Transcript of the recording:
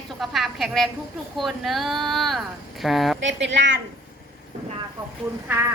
สุขภาพแข็งแรงทุกๆคนเนอะ ครับ ได้เป็นล้านค่ะขอบคุณค่ะ